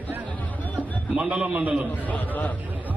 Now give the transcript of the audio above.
మండలం మండలం.